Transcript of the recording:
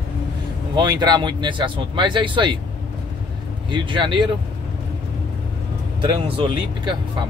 Não vão entrar muito nesse assunto, mas é isso aí. Rio de Janeiro, Transolímpica,